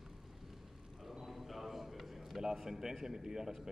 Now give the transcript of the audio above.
A los magistrados de la sentencia emitida respecto.